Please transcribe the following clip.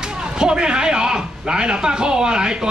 后面还有，来600块我来。